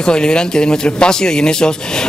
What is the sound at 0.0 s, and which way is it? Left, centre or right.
Speech, centre.